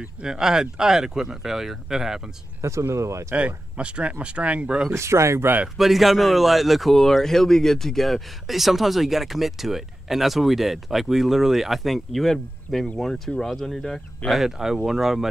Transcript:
Yeah, I had equipment failure. It happens. That's what Miller Lite's for. My strang broke. His strang broke. But he's got a Miller Lite in the cooler. He'll be good to go. Sometimes you got to commit to it. And that's what we did. Like, we literally, I think you had maybe one or two rods on your deck. Yeah. I had one rod on my